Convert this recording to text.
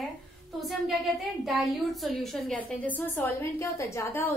तो उसे हम क्या कहते हैं, डाइल्यूट सॉल्यूशन कहते हैं, जिसमें सॉल्वेंट क्या होता है, ज्यादा।